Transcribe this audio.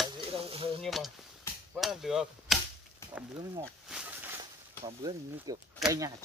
Dễ đâu nhưng mà vẫn ăn được. Quả bứa mới ngọt. Quả bứa thì như kiểu cây nhà.